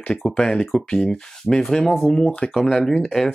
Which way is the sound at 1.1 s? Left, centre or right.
Centre.